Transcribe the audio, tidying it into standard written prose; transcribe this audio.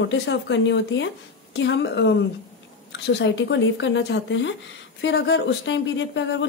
Notice serve करनी होती है कि हम सोसाइटी को लीव करना चाहते हैं। फिर अगर उस टाइम पीरियड पे अगर वो